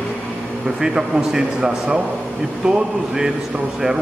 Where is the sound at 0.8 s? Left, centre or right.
Centre.